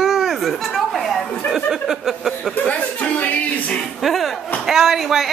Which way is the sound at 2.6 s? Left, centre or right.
Left.